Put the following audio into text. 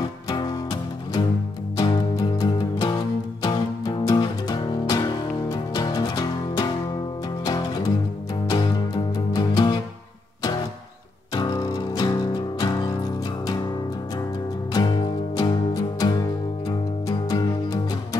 (no speech)